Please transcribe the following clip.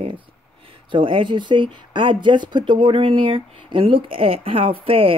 So as you see, I just put the water in there and look at how fast.